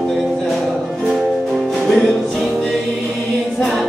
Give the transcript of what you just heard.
Things out. Well, she thinks I.